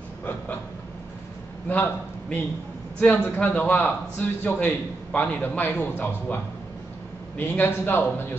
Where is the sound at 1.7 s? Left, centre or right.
Left.